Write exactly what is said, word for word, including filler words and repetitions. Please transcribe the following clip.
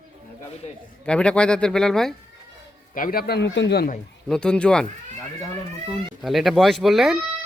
গাভীটা কয় দাঁতের বেলাল ভাই? গাভীটা আপনার নতুন জোয়ান ভাই। নতুন জোয়ান। গাভীটা হলো নতুন। তাহলে এটা বয়স বললেন?